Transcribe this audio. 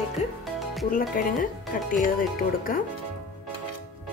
ഉരുളക്കിഴങ്ങ് കട്ട് ചെയ്തത് ഇട്ട് കൊടുക്കാം.